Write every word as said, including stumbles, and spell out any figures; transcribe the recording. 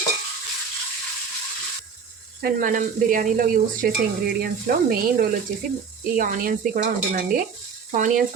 And మనం బిర్యానీలో use చేసే ఇంగ్రీడియంట్స్లో మెయిన్ రోల్ వచ్చేసి ఈ ఆనియన్స్ది కూడా ఉంటుందండి. ఆనియన్స్.